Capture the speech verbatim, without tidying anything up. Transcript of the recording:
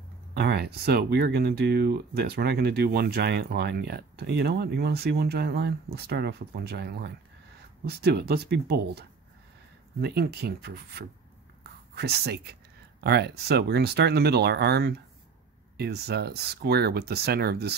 All right, so we are gonna do this. We're not gonna do one giant line yet. You know what? You wanna see one giant line? Let's start off with one giant line. Let's do it. Let's be bold. I'm the Ink King, for, for Chris's sake. All right, so we're gonna start in the middle. Our arm is uh, square with the center of this